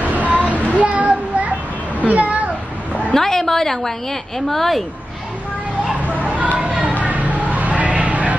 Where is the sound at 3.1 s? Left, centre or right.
Centre.